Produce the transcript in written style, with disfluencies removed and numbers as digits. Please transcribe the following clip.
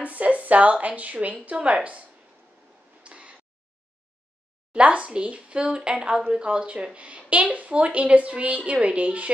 Cancer cell and shrink tumors. Lastly, food and agriculture. In food industry, irradiation.